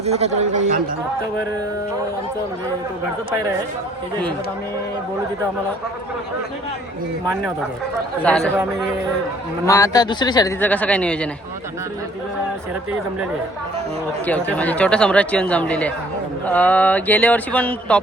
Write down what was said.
October आमचं म्हणजे तो घरचाच पायरा आहे, त्याच्या हिशोबात आम्ही बोलू तिथं आम्हाला मान्य होता तो. त्या हिशोबात आम्ही. मग आता दुसरी शर्यतीचं कसं काय नियोजन आहे? दुसरी शर्यतीला शर्यत त्याची जमलेली आहे. ओके, म्हणजे छोट्या सम्राटची येऊन जमलेली आहे. गेल्या वर्षी पण टॉप.